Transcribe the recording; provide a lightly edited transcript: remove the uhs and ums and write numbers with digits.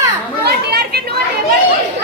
No dear K no never.